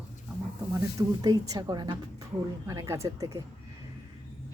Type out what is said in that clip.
আমার তো মানে তুলতে ইচ্ছা করে না ফুল, মানে গাছের থেকে।